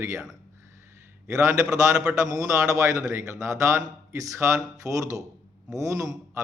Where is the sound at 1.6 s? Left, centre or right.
Centre.